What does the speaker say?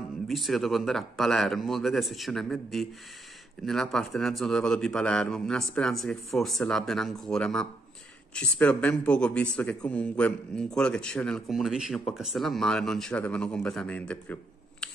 Visto che devo andare a Palermo, vedere se c'è un MD nella parte, nella zona dove vado di Palermo, nella speranza che forse l'abbiano ancora, ma ci spero ben poco, visto che comunque quello che c'era nel comune vicino qua a Castellammare non ce l'avevano completamente più.